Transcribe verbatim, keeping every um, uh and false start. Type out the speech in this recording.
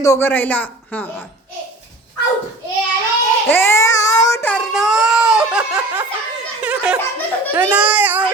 दोघं राहिला. हा, ए, आउट अर्णव. नाही, आउट.